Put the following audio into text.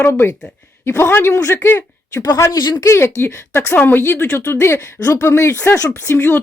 Робити. І погані мужики чи погані жінки, які так само їдуть отуди, жопи миють все, щоб сім'ю.